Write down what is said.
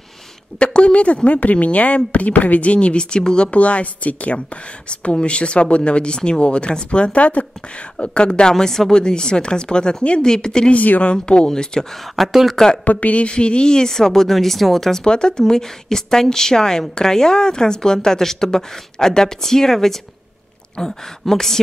Такой метод мы применяем при проведении вестибулопластики с помощью свободного десневого трансплантата, когда мы свободный десневой трансплантат не деэпителизируем полностью, а только по периферии свободного десневого трансплантата мы истончаем края трансплантата, чтобы адаптировать максимально.